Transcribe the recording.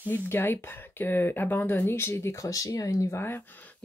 Nid de guêpe abandonné que j'ai décroché un hiver.